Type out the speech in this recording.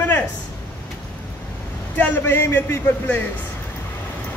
Tell the Bahamian people, please.